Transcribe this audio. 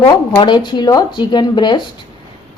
ঘরে ছিল chicken breast.